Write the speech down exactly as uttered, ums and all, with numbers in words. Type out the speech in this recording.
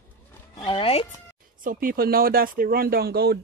All right, so people know that's the rundown goat.